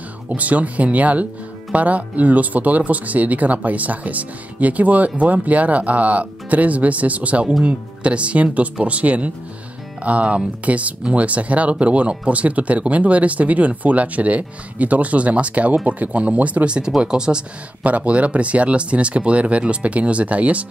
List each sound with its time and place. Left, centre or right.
0.4 s speech: right
16.6 s speech: right
17.8 s speech: right